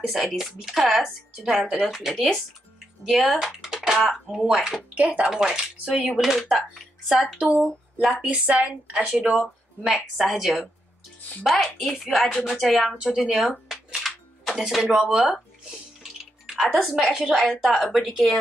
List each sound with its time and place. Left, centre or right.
0.1 s speech: centre
4.9 s speech: right
5.3 s speech: centre
7.3 s speech: centre
9.8 s speech: centre
13.0 s speech: centre
16.0 s clicking: centre
16.8 s speech: centre
17.4 s speech: centre